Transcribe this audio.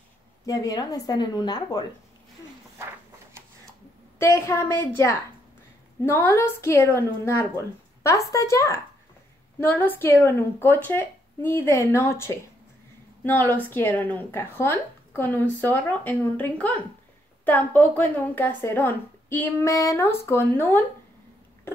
¿Ya vieron? Están en un árbol. Déjame ya. No los quiero en un árbol. ¡Basta ya! No los quiero en un coche ni de noche. No los quiero en un cajón con un zorro en un rincón. Tampoco en un caserón. Y menos con un